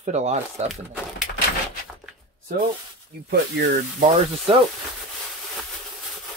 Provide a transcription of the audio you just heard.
Fit a lot of stuff in there. So you put your bars of soap.